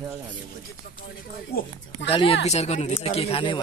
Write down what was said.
दाले यहाँ विचार गर्नुहुँदैछ के खाने।